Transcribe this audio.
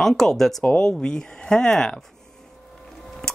Uncle, that's all we have.